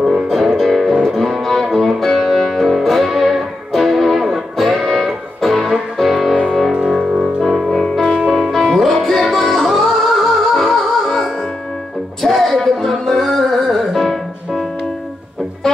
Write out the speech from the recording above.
Broken my heart, taking my mind.